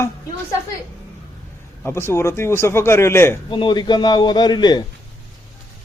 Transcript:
യൂസഫ്. അപ്പൊ സൂറത്ത് യൂസഫ് ഒക്കെ അറിയൂലേ? ഒന്ന് ഓദിക്കുന്ന ഓതാറില്ലേ?